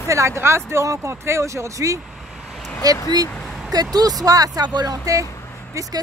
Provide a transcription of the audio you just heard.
Fait la grâce de rencontrer aujourd'hui. Et puis, que tout soit à sa volonté, puisque